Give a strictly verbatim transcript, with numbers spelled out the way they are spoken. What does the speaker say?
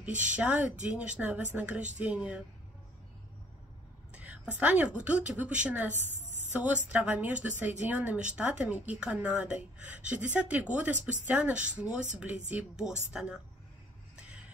Обещают денежное вознаграждение. Послание в бутылке, выпущенное с острова между Соединенными Штатами и Канадой, шестьдесят три года спустя нашлось вблизи Бостона.